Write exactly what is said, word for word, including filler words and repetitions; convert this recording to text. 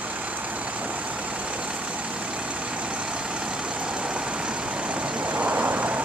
(no speech)